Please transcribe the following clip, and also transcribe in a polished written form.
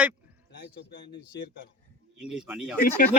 Like, subscribe અને share કરો. ઇંગ્લિશમાં નહીં આવે.